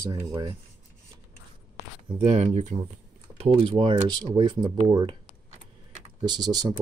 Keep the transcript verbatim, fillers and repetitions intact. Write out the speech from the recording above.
In any way. And then you can pull these wires away from the board. This is a simple